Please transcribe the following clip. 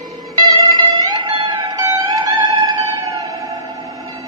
(no speech)